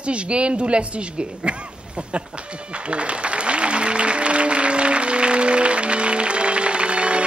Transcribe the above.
Dich gehen, du lässt dich gehen.